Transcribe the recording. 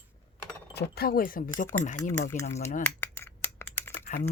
좋다고 해서 무조건 많이 먹이는 거는 안.